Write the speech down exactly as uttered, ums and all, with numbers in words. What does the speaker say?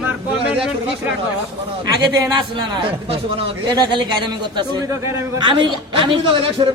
আগে দেন আছে না না, এটা খালি গাইরামি করতেছে। আমি আমি।